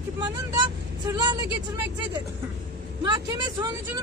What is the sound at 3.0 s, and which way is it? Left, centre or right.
Speech, centre.